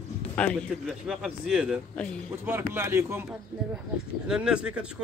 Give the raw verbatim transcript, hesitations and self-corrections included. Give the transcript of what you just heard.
ما تذبحش، باقا في الزيادة. وتبارك الله عليكم. حنا الناس اللي كتشكر.